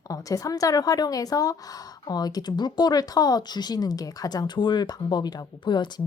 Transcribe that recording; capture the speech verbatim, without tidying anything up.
어, 제삼자를 활용해서 어, 이렇게 좀 물꼬를 터 주시는 게 가장 좋을 방법이라고 보여집니다.